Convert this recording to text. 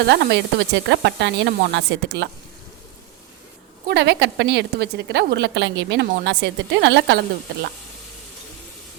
தான் நம்ம எடுத்து வச்சிருக்கிற பட்டாணியை நம்ம ஒன்றா சேர்த்துக்கலாம். கூடவே கட் பண்ணி எடுத்து வச்சிருக்கிற உருளைக்கிழங்கையுமே நம்ம ஒன்றா சேர்த்துட்டு நல்லா கலந்து விட்டுடலாம்.